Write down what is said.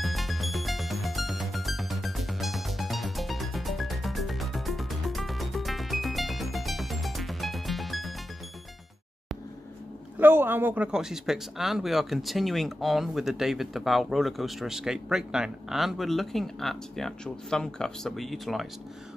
Hello and welcome to Coxie's Picks, and we are continuing on with the David Duval Roller Coaster Escape breakdown, and we're looking at the actual thumb cuffs that we utilised.